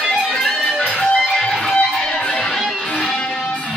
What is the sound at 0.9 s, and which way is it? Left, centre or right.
Music, centre.